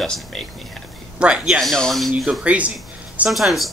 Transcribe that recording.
Doesn't make me happy. Right, yeah, no, I mean, you go crazy. Sometimes.